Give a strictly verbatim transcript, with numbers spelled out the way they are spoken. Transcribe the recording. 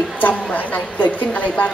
จำไหนเกิดขึ้นอะไรบ้าง